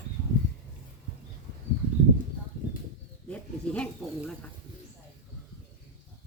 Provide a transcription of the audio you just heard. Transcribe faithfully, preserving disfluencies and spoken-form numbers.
เด็ดไปสิแห้งปงแล้วค่ะ